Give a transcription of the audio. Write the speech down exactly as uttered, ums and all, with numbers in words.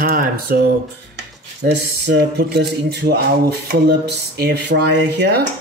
Time. So let's uh, put this into our Philips air fryer here.